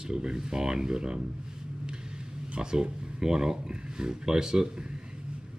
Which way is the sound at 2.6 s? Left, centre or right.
Right.